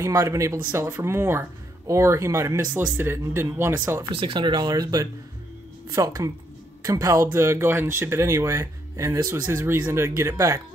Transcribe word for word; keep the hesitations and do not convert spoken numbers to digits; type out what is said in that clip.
He might have been able to sell it for more, or he might have mislisted it and didn't want to sell it for six hundred dollars, but felt com- compelled to go ahead and ship it anyway, and this was his reason to get it back.